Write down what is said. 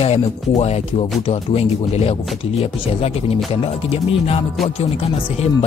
Yamekuwa yakiwavuta watu wengi kuendelea kufuatilia picha zake kwenye mitandao ya kijamii na amekuwa akionekana sehemu.